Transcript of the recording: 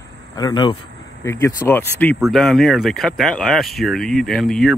I don't know if it gets a lot steeper down there. They cut that last year and the year